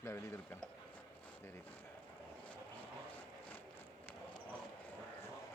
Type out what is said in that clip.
Level ചെയ്തെടുക്കുകയാണ്. ശരി.